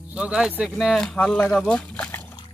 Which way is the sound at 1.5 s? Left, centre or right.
Centre.